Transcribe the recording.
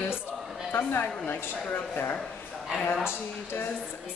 From Niagara Lake, she grew up there, and she does.